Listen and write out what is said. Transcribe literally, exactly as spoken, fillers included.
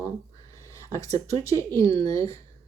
Akceptujcie innych.